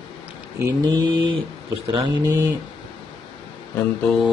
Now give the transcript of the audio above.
Ini terus terang ini untuk